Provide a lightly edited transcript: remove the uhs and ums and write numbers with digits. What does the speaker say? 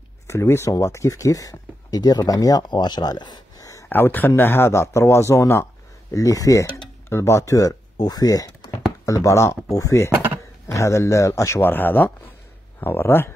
في 800 واط كيف كيف يدير 410,000. عاود دخلنا هذا 3 en un اللي فيه ال batteur وفيه ال bras وفيه هذا ال hachoir هذا، ها وراه.